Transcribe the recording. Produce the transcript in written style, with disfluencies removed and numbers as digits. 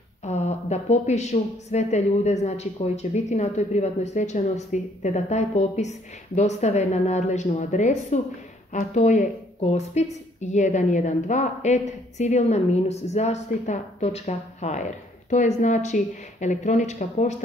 Da popišu sve te ljude, znači, koji će biti na toj privatnoj svečanosti, te da taj popis dostave na nadležnu adresu, a to je gospic112@civilna-zaštita.hr. To je znači elektronička pošta.